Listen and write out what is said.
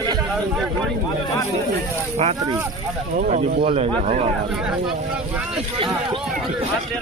35 હજી બોલે છે હવા.